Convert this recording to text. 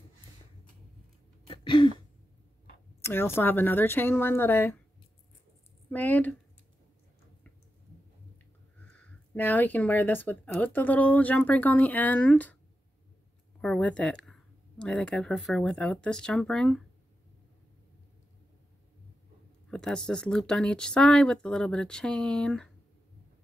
I also have another chain one that I made. Now you can wear this without the little jump ring on the end or with it. I think I prefer without this jump ring. But that's just looped on each side with a little bit of chain.